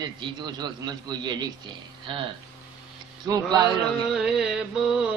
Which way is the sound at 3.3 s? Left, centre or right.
Centre.